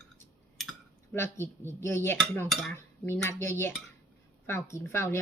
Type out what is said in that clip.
ธุรกิจอีกเยอะแยะพี่น้องจ๋ามีนัดเยอะแยะ เฝ้ากินเฝ้าแล้ว